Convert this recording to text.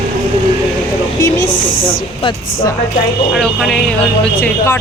পিমিস পাৎসা। আর ওখানে হচ্ছে।